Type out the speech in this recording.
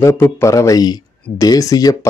சிவப்பு பறவை தேசிய.